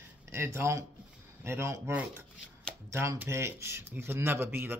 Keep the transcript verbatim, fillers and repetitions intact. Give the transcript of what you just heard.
It don't, it don't work. Dumb bitch. You can never be the